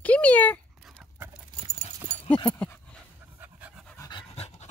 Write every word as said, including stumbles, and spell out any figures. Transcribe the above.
Come here.